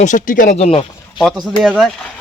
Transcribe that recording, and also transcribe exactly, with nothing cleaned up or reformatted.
সংসার টিকানোর জন্য, অথচ দেওয়া যায়।